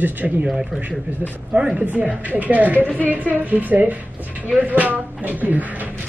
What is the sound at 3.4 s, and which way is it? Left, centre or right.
Speech, right.